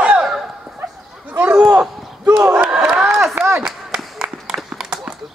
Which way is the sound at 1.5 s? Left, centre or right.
Centre.